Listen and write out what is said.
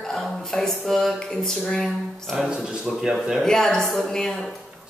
Facebook, Instagram. All right, so just look you up there. Yeah, just look me up.